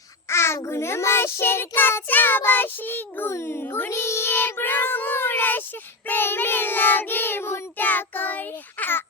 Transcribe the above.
আগুন মাসের কাঁচা বাসি গুনগুনিয়ে ভ্রমর আসে, প্রেমে লাগে মনটা করে। আ।